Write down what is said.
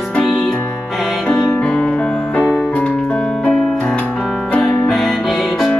Me anymore. How would I manage?